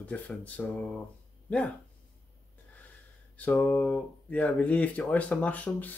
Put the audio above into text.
Different. So yeah. So yeah, we leave the oyster mushrooms.